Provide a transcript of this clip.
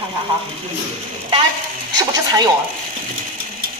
看看哈，大家吃不吃蚕蛹？